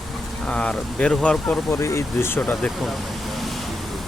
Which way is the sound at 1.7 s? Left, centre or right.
Left.